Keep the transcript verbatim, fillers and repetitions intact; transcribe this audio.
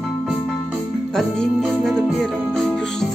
Pan dzień nie zna dopiero, już.